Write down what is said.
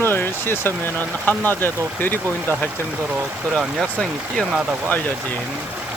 씻으면은 한낮에도 별이 보인다 할 정도로 그러한 약성이 뛰어나다고 알려진.